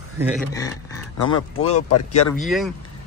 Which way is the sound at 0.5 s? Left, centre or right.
Centre.